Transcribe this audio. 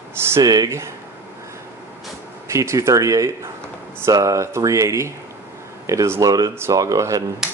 SIG P238. It's 380. It is loaded, so I'll go ahead and